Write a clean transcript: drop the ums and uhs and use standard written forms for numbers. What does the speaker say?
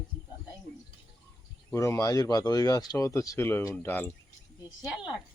পাতাই হলুদ। পুরো মাঝের পাতা, ওই গাছটাও তো ছিল ডাল। বেশি আর লাগবে।